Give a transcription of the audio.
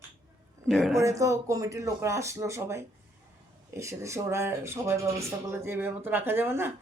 এরপরে তো কমিটির লোকরা আসলো সবাই, এসে টেসে ওরা সবাই ব্যবস্থা করলো যে এভাবে তো রাখা যাবে না।